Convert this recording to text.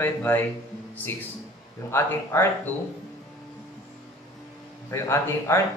By 6. Yung ating R2, okay, yung ating R2.